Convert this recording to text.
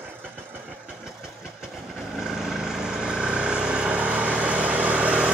(no speech)